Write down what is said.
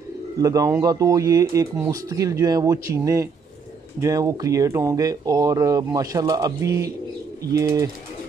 लगाऊंगा तो ये एक मुस्तकिल जो है वो चीने जो है वो क्रिएट होंगे। और माशाल्लाह अभी ये।